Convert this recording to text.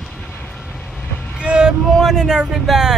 Good morning, everybody.